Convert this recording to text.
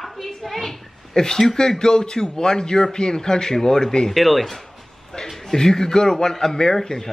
If you could go to one European country, what would it be? Italy. If you could go to one American country.